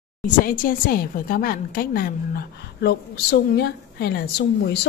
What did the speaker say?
Mình sẽ chia sẻ với các bạn cách làm lộm sung nhé, hay là sung muối sung.